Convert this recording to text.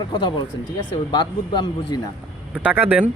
কথা বলছেন, ঠিক আছে, ওই বাদ বুদ আমি বুঝি না। টাকা দেন।